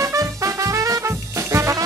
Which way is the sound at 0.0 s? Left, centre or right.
Right.